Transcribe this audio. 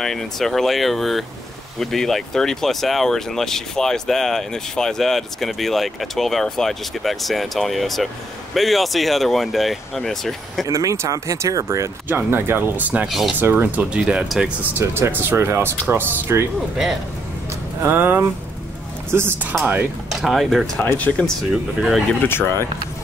And so her layover would be like 30 plus hours unless she flies that. And if she flies that, it's going to be like a 12-hour flight just to get back to San Antonio. So maybe I'll see Heather one day. I miss her. In the meantime, Pantera bread. John and I got a little snack to hold us over until G-Dad takes us to Texas Roadhouse across the street. Ooh, bet. So this is their Thai chicken soup. I figure I'd give it a try.